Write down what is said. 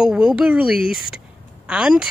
Will be released on